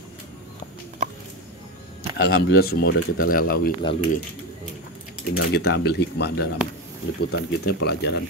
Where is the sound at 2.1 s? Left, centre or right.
Left.